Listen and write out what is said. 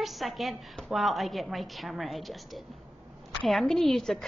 A second while I get my camera adjusted. Okay, I'm going to use the